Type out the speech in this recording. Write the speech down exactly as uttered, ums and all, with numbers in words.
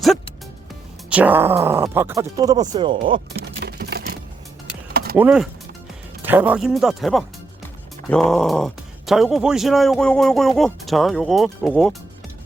셋. 자, 박하지 또 잡았어요. 오늘 대박입니다, 대박. 야, 자, 요거 보이시나요? 요거 요거 요거 요거. 자, 요거 요거.